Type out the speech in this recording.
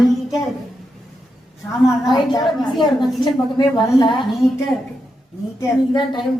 நீட்டாக இருக்கு சாமான்லாம். நைட்டோட பிஸியாக இருந்தா கிச்சன் பக்கமே வரல. நீட்டாக இருக்கு, நீட்டாக இருக்கு. இன்னைக்கு தான் டைம்.